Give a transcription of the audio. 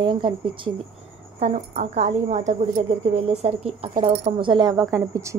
కనిపించింది. తను ఆ కాళీమాత గుడి దగ్గరికి వెళ్ళేసరికి అక్కడ ఒక ముసలి అవ్వ కనిపించింది.